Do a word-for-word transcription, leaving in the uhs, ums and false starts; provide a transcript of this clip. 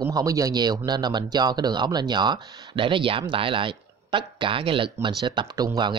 Cũng không có dơ nhiều nên là mình cho cái đường ống lên nhỏ để nó giảm tải lại. Tất cả cái lực mình sẽ tập trung vào.